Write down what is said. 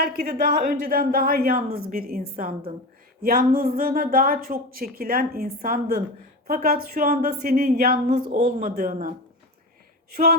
Belki de daha önceden daha yalnız bir insandın. Yalnızlığına daha çok çekilen insandın. Fakat şu anda senin yalnız olmadığını, şu an